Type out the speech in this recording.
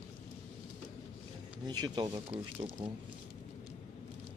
Не читал такую штуку.